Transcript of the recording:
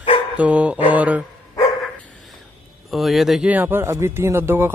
तो और ये देखिए यहाँ पर अभी 3 अद्दों का।